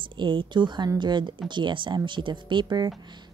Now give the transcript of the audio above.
A 200 GSM sheet of paper.